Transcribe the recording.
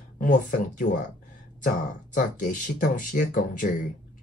Mua phần chùa cho kế sĩ thông xia công trừ.